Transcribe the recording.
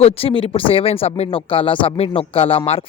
వచ్చి మీరు ఇప్పుడు save and submit నొక్కాలా, submit నొక్కాలా, mark.